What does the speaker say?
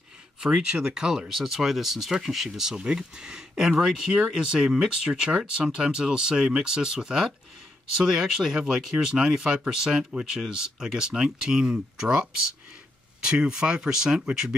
for each of the colors. That's why this instruction sheet is so big. And right here is a mixture chart. Sometimes it'll say mix this with that. So they actually have, like, here's 95%, which is, I guess, 19 drops, to 5%, which would be